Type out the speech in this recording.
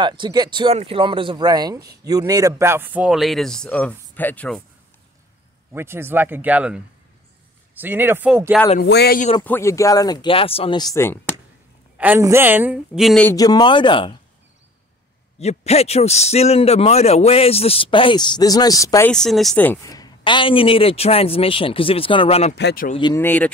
To get 200 kilometers of range, you'll need about 4 liters of petrol, which is like a gallon. So you need a full gallon. Where are you going to put your gallon of gas on this thing? And then you need your motor. Your petrol cylinder motor. Where's the space? There's no space in this thing. And you need a transmission, because if it's going to run on petrol, you need a